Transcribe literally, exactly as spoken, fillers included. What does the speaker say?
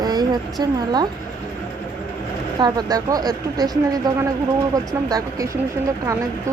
এই হচ্ছে মেলা। তারপর দেখো একটু স্টেশনারি দোকানে ঘুরু ঘুরু করছিলাম, দেখো কি সুন্দর সুন্দর কানের দুল।